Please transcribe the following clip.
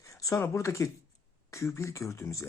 Sonra buradaki Q1 gördüğümüz